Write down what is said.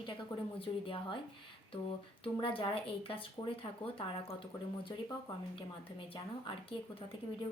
টাকা করে মজুরি দেওয়া হয়। তো তোমরা যারা এই কাজ করে থাকো তারা কত করে মজুরি পাও কমেন্টের মাধ্যমে জানাও। আর কে কোথা থেকে ভিডিও।